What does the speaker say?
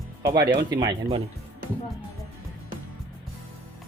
เพราะว่าเดี๋ยวมันสิใหม่เห็นบ่นี่